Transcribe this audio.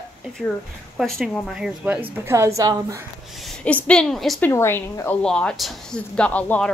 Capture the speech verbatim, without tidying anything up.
If you're questioning why my hair's wet, it's because um, it's been it's been raining a lot. It's got a lot of